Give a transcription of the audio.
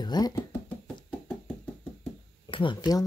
What? Come on, feel.